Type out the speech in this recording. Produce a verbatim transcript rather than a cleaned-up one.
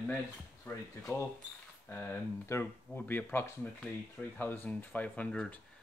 Med is ready to go. Um, there would be approximately three thousand five hundred.